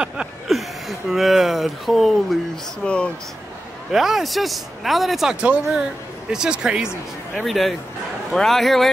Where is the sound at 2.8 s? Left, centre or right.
Centre.